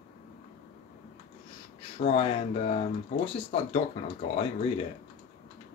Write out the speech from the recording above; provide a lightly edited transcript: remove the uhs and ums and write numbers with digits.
Try and, what's this like document I've got? I didn't read it.